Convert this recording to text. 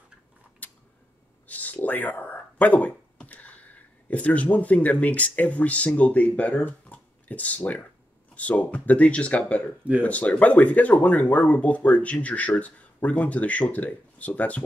Slayer. By the way, if there's one thing that makes every single day better, it's Slayer. So the day just got better with Slayer. By the way, if you guys are wondering why we're both wearing ginger shirts, we're going to the show today. So that's why.